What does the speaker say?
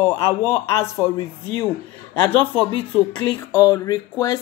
I wan ask for review. Na just for me to click on request.